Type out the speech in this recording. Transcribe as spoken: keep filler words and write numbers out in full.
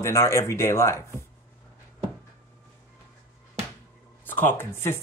In our everyday life. It's called consistency.